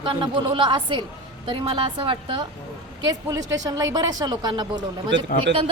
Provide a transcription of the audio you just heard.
लोकांना बोलवलं असेल तरी मला असं वाटतं केस पोलीस स्टेशनलाही बऱ्याचशा लोकांना बोलवलं, म्हणजे एकंदर.